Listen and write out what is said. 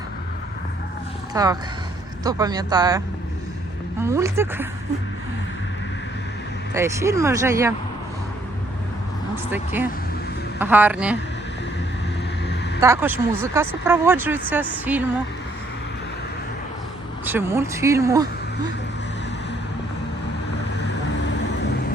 Так, хто пам'ятає мультик? Та й фільми вже є. Ось такі гарні. Також музика супроводжується з фільму чи мультфільму.